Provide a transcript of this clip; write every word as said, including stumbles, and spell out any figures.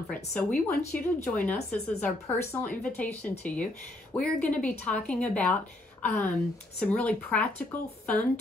So we want you to join us. This is our personal invitation to you. We are gonna be talking about um, some really practical, fun